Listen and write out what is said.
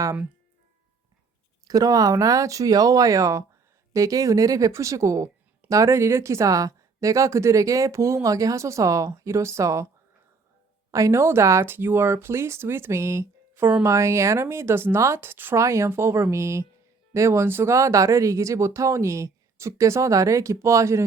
그러하오나 주 여호와여, 내게 은혜를 베푸시고 나를 일으키사 내가 그들에게 보응하게 하소서. 이로써 I know that you are pleased with me, for my enemy does not triumph over me. 내 원수가 나를 이기지 못하오니 주께서 나를 기뻐하시는.